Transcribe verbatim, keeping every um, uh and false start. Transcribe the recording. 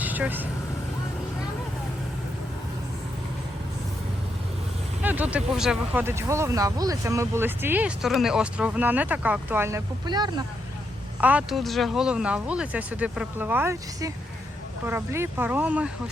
Щось. Ну і тут, типу, вже виходить головна вулиця. Ми були з тієї сторони острова, вона не така актуальна і популярна. А тут вже головна вулиця, сюди припливають всі кораблі, пароми. Ось.